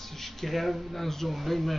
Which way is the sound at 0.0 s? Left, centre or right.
Centre.